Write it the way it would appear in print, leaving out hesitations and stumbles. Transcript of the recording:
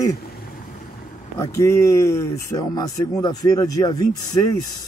Aqui, isso é uma segunda-feira, dia 26.